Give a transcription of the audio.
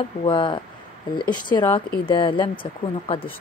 والاشتراك إذا لم تكونوا قد.